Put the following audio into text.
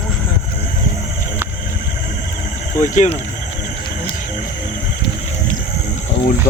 কই কেউ না। উঠবো।